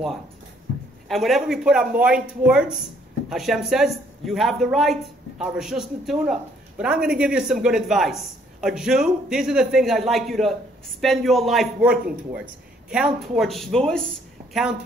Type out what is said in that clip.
Want. And whatever we put our mind towards, Hashem says, you have the right. Harashus Natuna. But I'm going to give you some good advice. A Jew, these are the things I'd like you to spend your life working towards. Count towards Shavuos, count